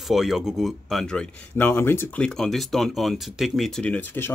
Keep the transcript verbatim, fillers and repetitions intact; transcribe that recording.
For your Google Android. Now I'm going to click on this turn on to take me to the notification.